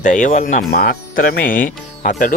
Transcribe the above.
దయ వలన మాత్రమే అతడు.